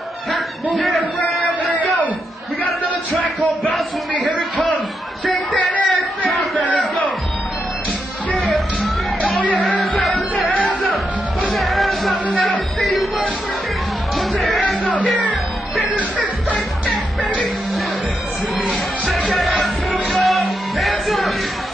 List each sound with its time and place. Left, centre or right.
0.7 s a sound: centre
1.5 s a sound: left
5.7 s a sound: left
9.2 s music: left
9.9 s music: centre
10.5 s music: left
11.5 s music: centre
14.1 s music: centre
19.0 s music: centre